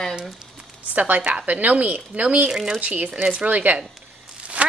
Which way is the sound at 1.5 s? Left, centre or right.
Right.